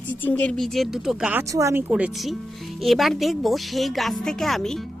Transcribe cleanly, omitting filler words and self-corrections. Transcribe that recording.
চিচিঙ্গের বীজের দুটো গাছও আমি করেছি। এবার দেখব সেই গাছ থেকে আমি